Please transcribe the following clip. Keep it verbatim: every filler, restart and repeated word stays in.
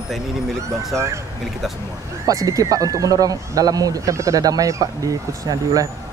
T N I ini milik bangsa, milik kita semua. Pak, sedikit Pak untuk mendorong dalam mewujudkan pilkada damai Pak, di khususnya di wilayah.